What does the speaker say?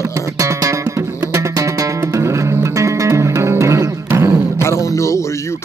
I don't know where you